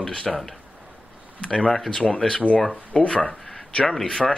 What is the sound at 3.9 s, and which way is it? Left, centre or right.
Speech, centre.